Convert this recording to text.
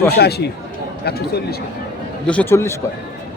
280, 140। 240 কয়।